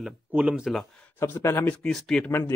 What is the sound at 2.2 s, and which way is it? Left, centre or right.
Speech, left.